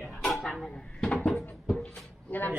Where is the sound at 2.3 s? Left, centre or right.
Left.